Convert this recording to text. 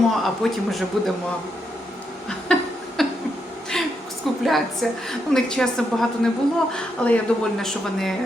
А потім вже будемо скуплятися. У них часу багато не було, але я довольна, що вони.